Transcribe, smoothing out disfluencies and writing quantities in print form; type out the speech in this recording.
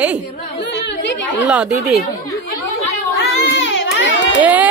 ल दिदी। ए।